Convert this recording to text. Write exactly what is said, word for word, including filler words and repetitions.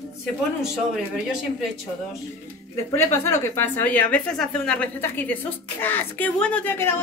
Se pone un sobre, pero yo siempre he hecho dos. Después le pasa lo que pasa. Oye, a veces hace unas recetas que dices, ¡ostras, qué bueno te ha quedado!